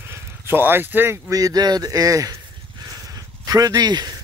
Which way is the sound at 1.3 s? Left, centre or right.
Right.